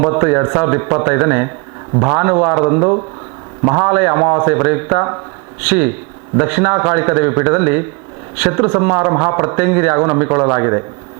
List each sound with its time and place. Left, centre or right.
0.0 s a man's voice: right